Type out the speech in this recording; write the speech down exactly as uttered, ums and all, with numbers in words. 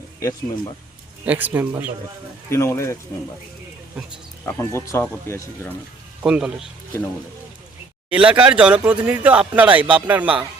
Ex member. Ex member. তৃণমূলের ex member. আচ্ছা। এখন বুথ সভাপতি আছি গ্রামে। কোন দলের? তৃণমূলের। এলাকার জনপ্রতিনিধি তো আপনারাই বা আপনার মা।